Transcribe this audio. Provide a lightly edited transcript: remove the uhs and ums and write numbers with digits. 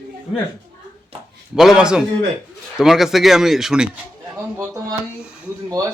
বলো মাসুম, তোমার কাছ থেকে আমি শুনি। এখন বর্তমান 2 দিন বয়স।